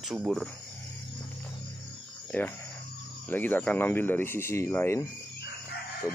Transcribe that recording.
Subur ya. Lagi kita akan ambil dari sisi lain ke.